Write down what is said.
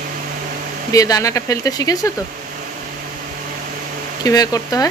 দিয়ে দানাটা ফেলতে শিখেছো তো, কীভাবে করতে হয়?